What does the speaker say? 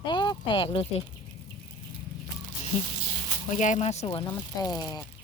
แตกแตกดูสิ พอยายมาสวนนะมันแตก